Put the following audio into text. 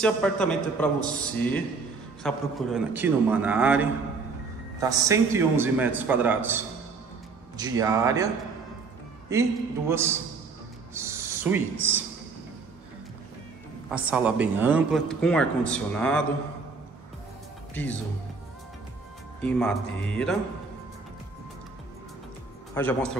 Esse apartamento é para você que está procurando aqui no Manari. Tá 111 metros quadrados de área e duas suítes. A sala bem ampla, com ar-condicionado, piso em madeira. Aí já mostra.